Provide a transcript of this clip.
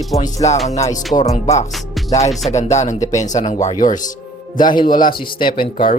Points lang ang na-score ng Bucks dahil sa ganda ng depensa ng Warriors. Dahil wala si Stephen Curry.